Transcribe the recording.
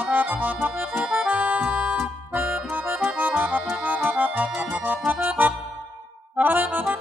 (no speech)